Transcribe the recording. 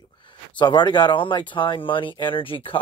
So I've already got all my time, money, energy,